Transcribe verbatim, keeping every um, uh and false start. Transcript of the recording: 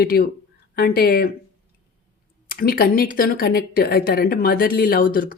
అంటే మీకు అన్నిటితోనూ కనెక్ట్ అవుతారు. అంటే మదర్లీ లవ్ దొరుకుతుంది.